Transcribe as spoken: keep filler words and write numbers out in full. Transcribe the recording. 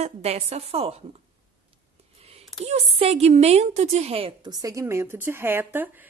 Dessa forma. E o segmento de reta? O segmento de reta